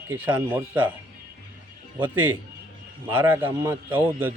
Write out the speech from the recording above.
કિસાન મોરચા વતી મારા ગામમાં 14,000.